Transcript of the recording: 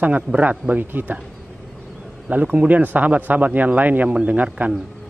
Sangat berat bagi kita. Lalu kemudian sahabat-sahabat yang lain yang mendengarkan.